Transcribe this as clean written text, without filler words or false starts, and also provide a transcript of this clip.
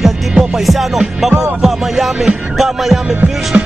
El tipo paisano. Vamos pa' Miami Beach.